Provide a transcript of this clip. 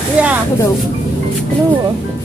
Kuya, ako daw. Hello.